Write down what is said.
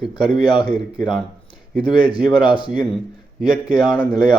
கருவியாக இருக்கிறான். இதுவே ஜீவராசியின் இயற்கையான நிலையாகும்.